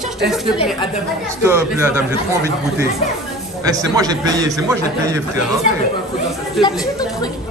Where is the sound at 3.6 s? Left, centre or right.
Centre.